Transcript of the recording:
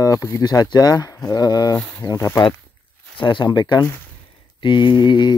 Begitu saja yang dapat saya sampaikan di.